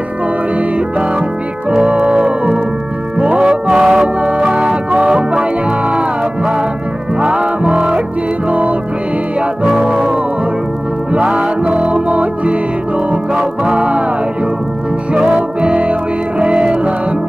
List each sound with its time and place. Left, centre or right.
0.6 s music: right
3.3 s music: centre
3.8 s music: centre
4.2 s organ: right
4.5 s music: centre
5.3 s music: right
7.2 s music: right
8.5 s music: right
9.7 s music: centre
11.3 s music: right
13.3 s music: centre
13.7 s music: right
15.6 s music: right